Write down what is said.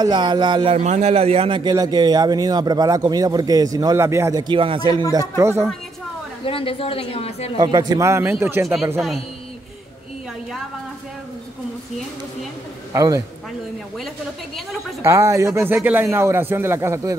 La hermana de la Diana, que es la que ha venido a preparar comida, porque si no las viejas de aquí van a hacer un destrozo. Gran desorden iban a hacer. Aproximadamente 80 personas. Y allá van a ser como 100, 200. ¿A dónde? A lo de mi abuela, se lo estoy viendo los presupuestos. Ah, yo pensé que la inauguración de la casa tuya.